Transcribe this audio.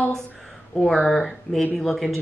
else, or maybe look into